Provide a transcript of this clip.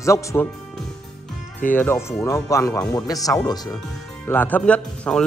Dốc xuống thì độ phủ nó còn khoảng 1m6 đổ là thấp nhất. Sau.